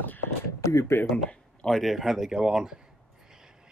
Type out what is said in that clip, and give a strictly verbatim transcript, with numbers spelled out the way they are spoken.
Give you a bit of an idea of how they go on.